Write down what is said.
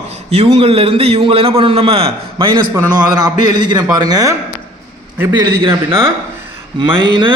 இவங்களிருந்து இவங்களை என்ன பண்ணணும்? நம்ம மைனஸ் பண்ணணும். அதை நான் அப்படியே எழுதிக்கிறேன் பாருங்கள். எப்படி எழுதிக்கிறேன் அப்படின்னா, மைனஸ்.